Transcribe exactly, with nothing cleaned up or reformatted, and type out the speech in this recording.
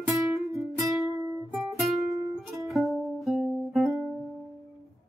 (no speech)